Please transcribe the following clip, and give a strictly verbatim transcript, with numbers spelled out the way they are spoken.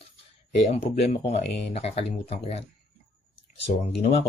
Eh, ang problema ko nga, eh, nakakalimutan ko yan. So, ang ginawa ko,